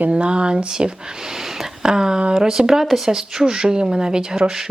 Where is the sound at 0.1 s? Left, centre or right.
Right.